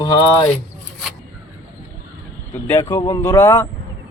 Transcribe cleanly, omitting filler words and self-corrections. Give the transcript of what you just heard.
ভাই। তো দেখো বন্ধুরা,